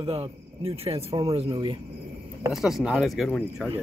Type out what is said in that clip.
The new Transformers movie. That's just not as good when you chug it.